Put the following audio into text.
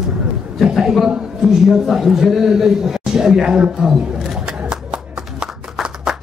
تحت إمرة توجيهات صاحب الجلالة الملك محمد بالعالم القروي.